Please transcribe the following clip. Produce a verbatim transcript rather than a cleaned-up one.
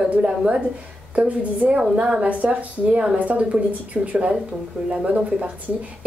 De la mode, comme je vous disais, on a un master qui est un master de politique culturelle, donc la mode en fait partie.